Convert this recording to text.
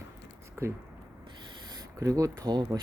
스크린. 그리고 더.